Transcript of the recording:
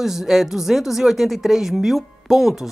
283 mil pontos.